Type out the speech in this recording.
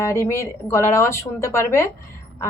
রিমির গলার আওয়াজ শুনতে পারবে।